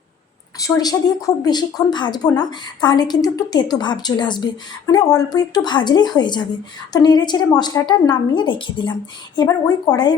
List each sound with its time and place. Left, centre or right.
0.6 s speech: centre